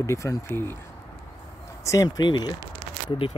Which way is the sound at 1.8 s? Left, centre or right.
Left.